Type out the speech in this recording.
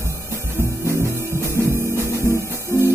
(no speech)